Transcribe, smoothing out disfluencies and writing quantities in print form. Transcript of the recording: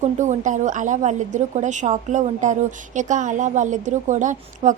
ఉంటారు. అలా వాళ్ళిద్దరూ కూడా షాక్లో ఉంటారు. ఇక అలా వాళ్ళిద్దరూ కూడా.